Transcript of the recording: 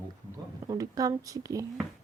우리 깜찍이.